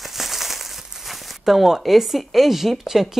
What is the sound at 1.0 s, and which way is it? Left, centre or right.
Speech, centre.